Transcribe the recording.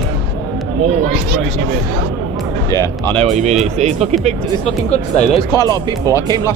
Always crazy busy. Yeah, I know what you mean. It's looking big. It's looking good today. There's quite a lot of people. I came last